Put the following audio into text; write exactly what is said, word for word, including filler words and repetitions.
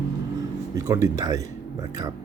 มีก้อนดินไทยนะครับ